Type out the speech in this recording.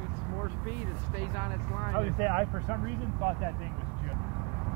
It's more speed. It stays on its line. I was gonna say, I for some reason thought that thing was just.